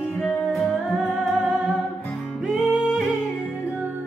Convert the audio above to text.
Big.